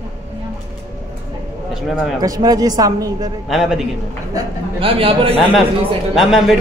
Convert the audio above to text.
Kashmira ma'am. Kashmira जी सामने इधर। Ma'am यहाँ पर देखिए। मैम यहाँ पर। Ma'am ma'am ma'am ma'am wait.